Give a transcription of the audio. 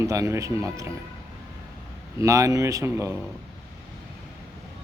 అన్వేషణ మాత్రమే. నా అన్వేషణలో.